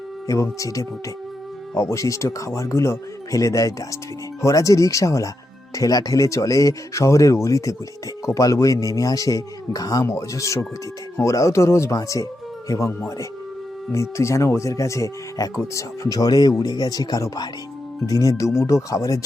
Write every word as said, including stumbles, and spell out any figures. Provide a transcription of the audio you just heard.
এবং চেটে পুটে অবশিষ্ট খাবারগুলো ফেলে দেয় ডাস্টবিনে। ওরা যে রিক্সাওয়ালা, ঠেলা ঠেলে চলে শহরের অলিতে গলিতে, কপাল বয়ে নেমে আসে ঘাম অজস্র গতিতে। ওরাও তো রোজ বাঁচে এবং মরে। মৃত্যু যেন ওদের কাছে এক উৎসব। ঝড়ে উড়ে গেছে কারো বাড়ি, দিনে দুমুঠো খাবারের।